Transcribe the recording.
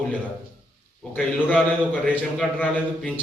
ఒక ఇల్లు రాలేదు, ఒక రేషన్ కార్డు రాలేదు, పింఛన్.